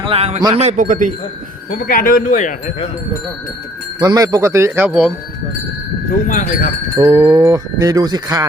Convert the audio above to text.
ข้างล่าง มันไม่ปกติ ผมไม่กล้าเดินด้วยอ่ะ มันไม่ปกติครับผม สูงมากเลยครับ โอ้ นี่ดูสิคาน